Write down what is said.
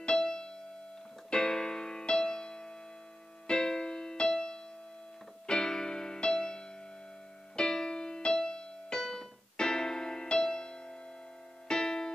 (no speech)